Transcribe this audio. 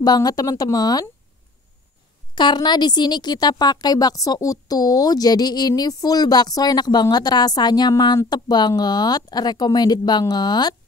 Banget teman-teman. Karena di sini kita pakai bakso utuh, jadi ini full bakso, enak banget rasanya, mantep banget, recommended banget.